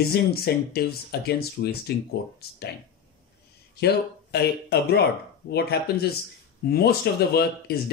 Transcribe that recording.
Disincentives against wasting court's time. Here, abroad, what happens is most of the work is